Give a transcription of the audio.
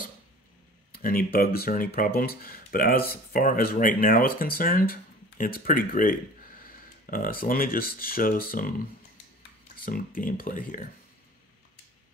Any bugs or any problems. But as far as right now is concerned, it's pretty great. So let me just show some gameplay here.